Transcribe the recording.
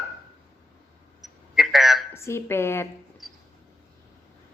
48 48